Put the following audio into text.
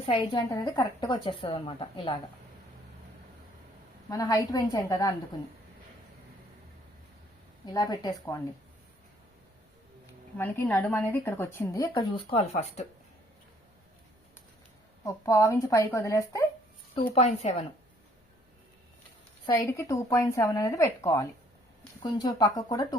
Side joint అనేది కరెక్ట్గా వచ్చేస్తుంది అనమాట. ఇలాగా మనం హైట్ పెంచాం కదా, అందుకుని ఇలా పెట్టేసుకోండి. మనకి నడుము అనేది ఇక్కడికి వచ్చింది. ఇక్కడ చూసుకోవాలి ఫస్ట్. ఒక పావించి పైకి వదిలేస్తే 2.7, సైడ్కి 2.7 అనేది పెట్టుకోవాలి. కొంచెం పక్కకు కూడా 2.